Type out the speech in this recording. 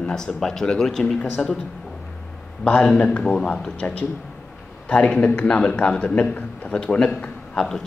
የምናስብባቸው ነገሮች የሚከሰቱት ባህል ነክ በሆኑ ሀብቶቻችን፣ ታሪክ ነክና መልክዓ ምድር ነክ፣ ተፈጥሮ ነክ ሀብቶች።